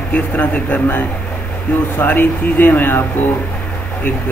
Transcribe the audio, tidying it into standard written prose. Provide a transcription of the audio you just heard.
किस तरह से करना है, ये सारी चीज़ें मैं आपको एक।